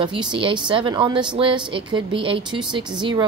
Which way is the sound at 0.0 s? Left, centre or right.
Centre.